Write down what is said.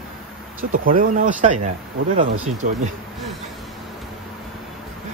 ちょっとこれを直したいね。俺らの身長に。